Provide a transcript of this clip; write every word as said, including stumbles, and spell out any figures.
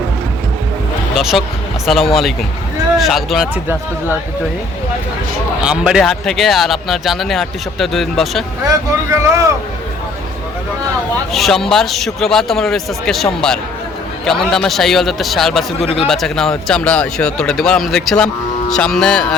দর্শক আসসালামু আলাইকুম, স্বাগত জানাচ্ছি দিনাজপুর জেলার ঐতিহ্যবাহী আমবাড়ি হাট থেকে। আর আপনারা জানেন এই হাটটি সপ্তাহে দুদিন বসে, সোমবার শুক্রবার। তোমার রয়েছে আজকে সোমবার। কেমন দামে শাহিওয়াল জাতের সার বাছুর গরুগুলো বাচ্চা কেনা হচ্ছে আমরা সে তথ্যটা দেবো। আর আমরা দেখছিলাম সামনে।